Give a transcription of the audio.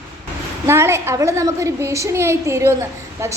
നാളെ അവൾ നമുക്കൊരു ഭീഷണിയായി തീരുമെന്ന്. പക്ഷെ.